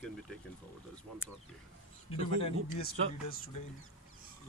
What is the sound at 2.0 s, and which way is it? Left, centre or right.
Speech, left.